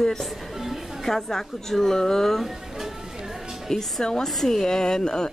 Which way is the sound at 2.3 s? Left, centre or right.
Centre.